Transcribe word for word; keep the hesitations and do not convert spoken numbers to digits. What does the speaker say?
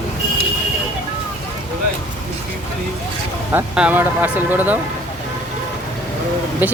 হ্যাঁ, আমার একটা পার্সেল করে দাও। বেশি।